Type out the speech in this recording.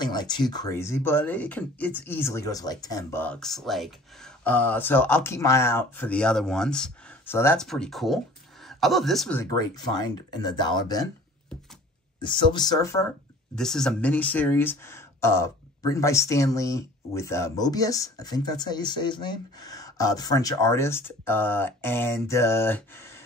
Like too crazy, but it's easily goes for like 10 bucks. Like, so I'll keep my eye out for the other ones. So that's pretty cool. Although this was a great find in the dollar bin. The Silver Surfer. This is a mini-series written by Stan Lee with Moebius. I think that's how you say his name. The French artist. And